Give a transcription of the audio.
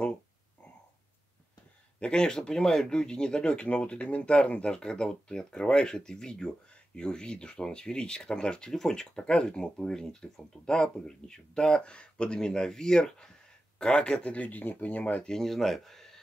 Ну, я, конечно, понимаю, люди недалекие, но вот элементарно, даже когда вот ты открываешь это видео, ее видно, что оно сферическое, там даже телефончик показывает, мол, поверни телефон туда, поверни сюда, подними наверх. Как это люди не понимают, я не знаю.